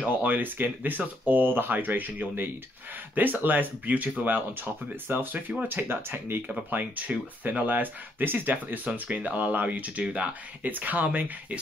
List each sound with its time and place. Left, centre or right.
0.0 s speech: right
6.7 s speech: right